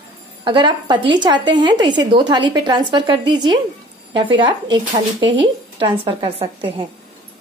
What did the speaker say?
अगर आप पतली चाहते हैं तो इसे दो थाली पे ट्रांसफर कर दीजिए या फिर आप एक थाली पे ही ट्रांसफर कर सकते हैं।